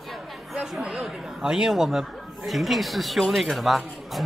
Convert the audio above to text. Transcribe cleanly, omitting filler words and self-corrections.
要是没有这个。啊，因为我们婷婷是修那个什么。